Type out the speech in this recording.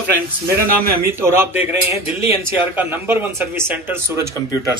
Friends, मेरा नाम है अमित और आप देख रहे हैं दिल्ली एनसीआर का number 1 service centre Suraj computer.